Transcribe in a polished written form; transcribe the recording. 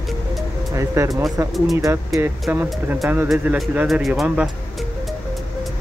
A esta hermosa unidad que estamos presentando desde la ciudad de Riobamba.